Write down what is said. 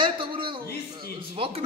To budu Jistič. Z okna.